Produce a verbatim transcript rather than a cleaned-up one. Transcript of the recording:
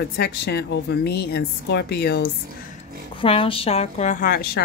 Protection over me and Scorpio's crown chakra, heart chakra.